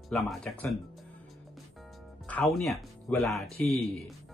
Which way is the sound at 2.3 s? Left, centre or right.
Centre.